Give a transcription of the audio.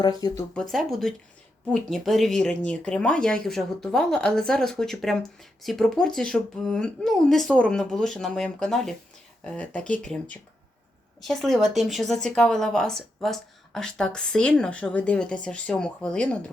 YouTube, бо це будуть путні перевірені крема, я їх вже готувала, але зараз хочу прям всі пропорції, щоб, ну, не соромно було, що на моєму каналі такий кремчик. Щаслива тим, що зацікавила вас аж так сильно, що ви дивитеся ж сьому хвилину.